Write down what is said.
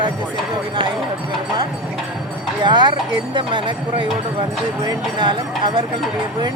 செல்வ விநாயகர் பெருமான் யார் எந்த மனக்குறையோடு வந்து வேண்டினாலும் அவர்களுடைய.